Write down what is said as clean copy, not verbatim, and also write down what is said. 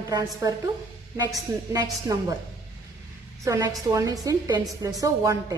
Transfer to next number. So next one is in tens place, so 1 10.